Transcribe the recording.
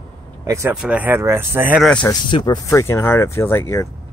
Except for the headrests. The headrests are super freaking hard. It feels like you're